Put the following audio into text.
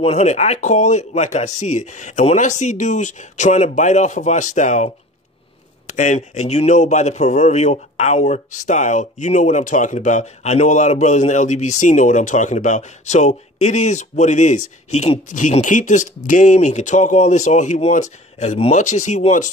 100. I call it like I see it. And when I see dudes trying to bite off of our style, and you know by the proverbial our style, you know what I'm talking about. I know a lot of brothers in the LDBC know what I'm talking about. So it is what it is. He can keep this game. He can talk all this all he wants, as much as he wants.